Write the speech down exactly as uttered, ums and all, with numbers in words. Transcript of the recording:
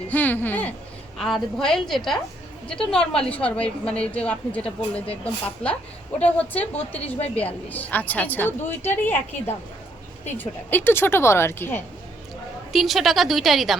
হুম হুম হ্যাঁ, আর ভয়েল যেটা যেটা নর্মালি সবাই মানে যে আপনি যেটা বললেন যে একদম পাতলা, ওটা হচ্ছে বত্রিশ বাই বিয়াল্লিশ। আচ্ছা, আচ্ছা। কিন্তু দুইটারই একই দাম, তিনশো টাকা। একটু ছোট বড় আর কি। হ্যাঁ, তিনশো টাকা দুইটারই দাম।